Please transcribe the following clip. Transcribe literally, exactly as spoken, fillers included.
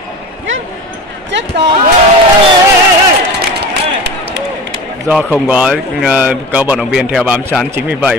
Chết rồi. Do không có uh, các vận động viên theo bám chắn, chính vì vậy.